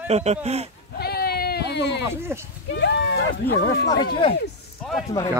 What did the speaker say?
Hey. Eerst. Hier hoor, vlaggetje. Pak er maar even.